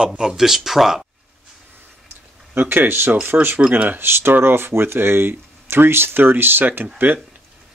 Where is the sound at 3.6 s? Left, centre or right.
Right.